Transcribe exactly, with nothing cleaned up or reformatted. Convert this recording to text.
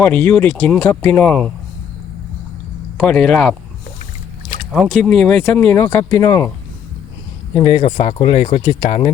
อได้อยู่ได้กินครับพี่น้อง พอได้ลาบ เอาคลิปนี้ไว้ซ้ำนี้เนาะครับพี่น้อง ยังไงก็ฝากกดไลค์กดติดตาม